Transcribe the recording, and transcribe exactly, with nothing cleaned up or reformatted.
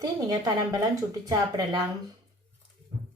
நீங்கள் பழம்பழம் சுட்டு சாப்பிடலாம்.